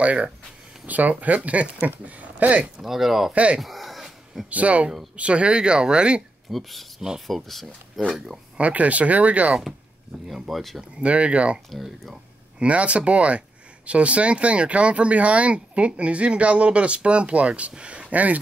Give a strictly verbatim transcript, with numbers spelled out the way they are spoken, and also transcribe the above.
Later. So, hip. Hey, Knock it off. hey. So, so here you go. Ready? Oops, it's not focusing. There we go. Okay, so here we go. He's gonna bite you. There you go. There you go. And that's a boy. So the same thing, you're coming from behind, boom, and he's even got a little bit of sperm plugs. And he's